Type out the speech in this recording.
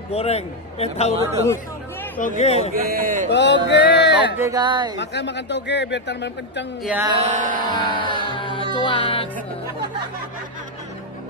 Goreng. Tahu rebus. Toge. Toge. Toge. Toge guys. Makan toge biar tanaman kenceng. Ya. Cuak.